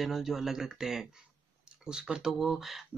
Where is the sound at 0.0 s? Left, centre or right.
Centre.